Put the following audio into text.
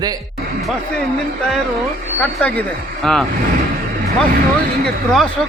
Bus ಹಿಂದಿನ tyre cut ಆಗಿದೆ. Bus ಹಿಂಗೆ ಕ್ರಾಸ್.